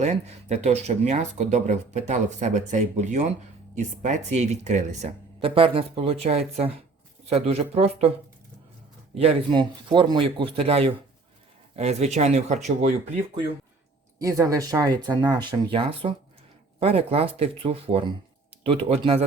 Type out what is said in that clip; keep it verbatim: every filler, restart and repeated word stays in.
Для того, щоб м'яско добре впитало в себе цей бульйон і спеції відкрилися. Тепер у нас виходить все дуже просто. Я візьму форму, яку встеляю звичайною харчовою плівкою, і залишається наше м'ясо перекласти в цю форму. Тут одна за